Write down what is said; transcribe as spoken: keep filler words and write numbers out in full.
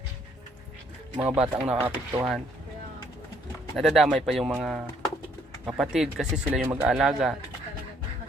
Mga bata ang nakaapektuhan. Kaya nga po. Nadadamay pa yung mga kapatid kasi sila yung mag-aalaga. Talaga po.